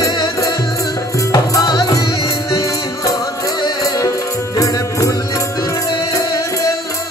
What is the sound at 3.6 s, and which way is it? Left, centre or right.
Music, left.